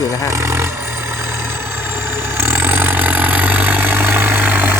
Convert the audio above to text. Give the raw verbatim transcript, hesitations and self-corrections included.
อยู่นะฮะ